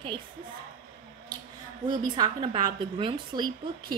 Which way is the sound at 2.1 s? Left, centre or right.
Centre.